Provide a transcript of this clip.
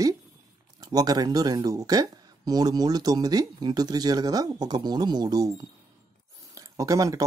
1 2 2. Okay, 3 3 9 into 3 చేయాలి కదా, 1 3 3. Okay, మనకి.